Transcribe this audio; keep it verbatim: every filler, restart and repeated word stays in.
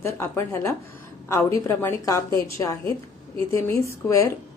तर आपण ह्याला आवडीप्रमाणे काप द्यायचे आहेत. इथे मी स्क्वेअर.